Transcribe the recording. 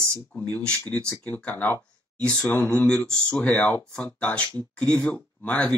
Mil inscritos aqui no canal. Isso é um número surreal, fantástico, incrível, maravilhoso.